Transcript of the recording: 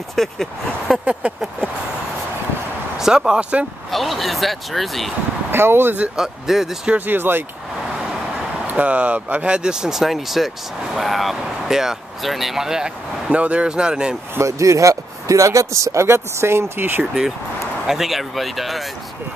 Ticket. What's up, Austin? How old is that jersey? How old is it? Dude, this jersey is like, I've had this since '96. Wow. Yeah. Is there a name on the back? No, there is not a name. But dude, I've got the same T-shirt, dude. I think everybody does. All right.